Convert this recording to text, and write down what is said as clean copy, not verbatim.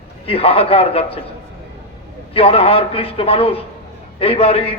কি হাহাকার যাচ্ছে, কি অনাহার ক্লিষ্ট মানুষ। এইবার।